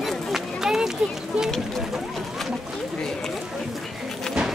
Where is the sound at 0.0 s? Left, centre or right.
Centre.